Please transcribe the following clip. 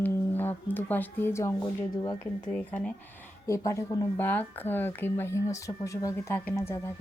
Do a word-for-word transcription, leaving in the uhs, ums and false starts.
দুপাশ দিয়ে জঙ্গল যদিও, কিন্তু এখানে এপারে কোনো বাঘ কিংবা হিংস্র পশু পাখি থাকে না, যা থাকে।